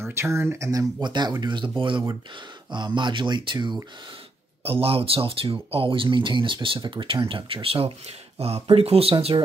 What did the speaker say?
Return, and then what that would do is the boiler would modulate to allow itself to always maintain a specific return temperature. So pretty cool sensor.